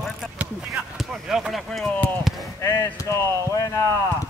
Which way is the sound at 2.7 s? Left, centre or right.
Left.